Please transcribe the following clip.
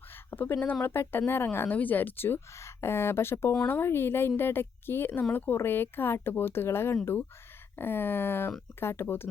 അപ്പോൾ പിന്നെ നമ്മൾ പെട്ടെന്ന് ഇറങ്ങാമെന്ന് വിചാരിച്ചു. പക്ഷെ പോണ വഴിയിൽ അതിന്റെ ഇടയ്ക്ക് നമ്മൾ കുറേ കാട്ടുപോത്തുകളെ കണ്ടു. കാട്ടുപോത്ത്.